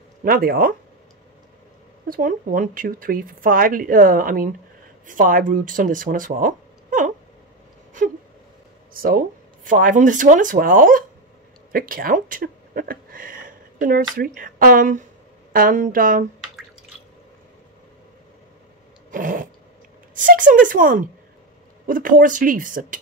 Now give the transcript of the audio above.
Now they are. This one, 1, 2, 3, 5. I mean, 5 roots on this one as well. Oh. So, 5 on this one as well. They count. The nursery. And 6 on this one with the porous leaves.